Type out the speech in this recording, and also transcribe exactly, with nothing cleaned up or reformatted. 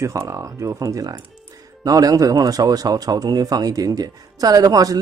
好了啊，就放进来。然后两腿的话呢，稍微朝朝中间放一点点。再来的话是。